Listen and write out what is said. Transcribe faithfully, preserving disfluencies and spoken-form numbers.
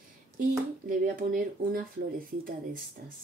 Y le voy a poner una florecita de estas.